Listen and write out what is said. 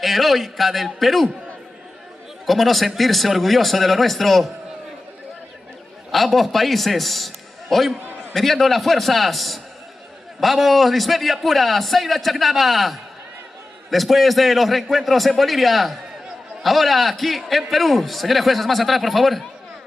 Heroica del Perú. ¿Cómo no sentirse orgulloso de lo nuestro? Ambos países hoy midiendo las fuerzas. Vamos, Lisbeth Yapura, Zaida Chacnama. Después de los reencuentros en Bolivia, ahora aquí en Perú. Señores jueces, más atrás, por favor.